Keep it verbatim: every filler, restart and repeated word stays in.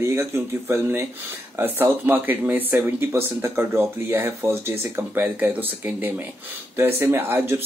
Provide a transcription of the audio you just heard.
क्योंकि फिल्म ने south market में सेवेंटी परसेंट तक का ड्रॉप लिया है फर्स्ट डे से कंपेयर करें तो सेकेंड डे में। तो ऐसे में आज जब।